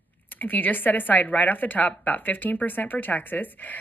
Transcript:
If you just set aside right off the top about 15% for taxes,